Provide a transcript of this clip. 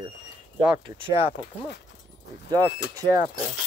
Dr. Chappell, come on. Dr. Chappell.